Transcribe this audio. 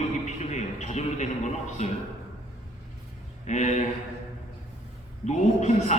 노력이 필요해요. 저절로 되는 건 없어요. 높은 산.